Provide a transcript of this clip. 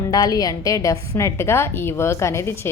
ఉండాలి అంటే డెఫినెట్గా ఈ వర్క్ అనేది.